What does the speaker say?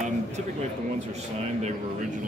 Typically, if the ones are signed, they were originally.